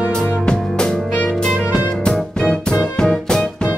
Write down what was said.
(no speech)